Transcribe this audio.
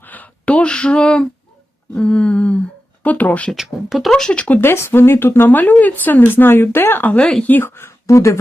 Тож, потрошечку. Потрошечку десь вони тут намалюються, не знаю де, але їх буде.